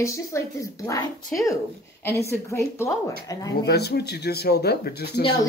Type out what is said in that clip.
It's just like this black tube, and it's a great blower. And I mean, Well, that's what you just held up. It just doesn't. No,